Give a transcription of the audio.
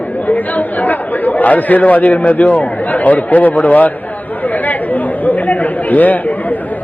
அரசியல்வாதிகள் மீதும் அவர் கோபப்படுவார். ஏன்?